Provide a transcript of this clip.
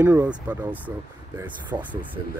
Minerals, but also there's fossils in there.